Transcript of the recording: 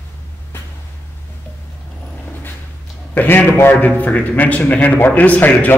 The handlebar, I didn't forget to mention, the handlebar is height adjustable.